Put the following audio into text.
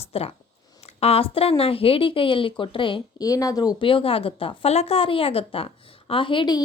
ಅಸ್ತ್ರ. ಆ ಅಸ್ತ್ರನ ಹೇಡಿ ಕೈಯಲ್ಲಿ ಕೊಟ್ಟರೆ ಏನಾದರೂ ಉಪಯೋಗ ಆಗುತ್ತಾ, ಫಲಕಾರಿಯಾಗತ್ತಾ? ಆ ಹೇಡಿ?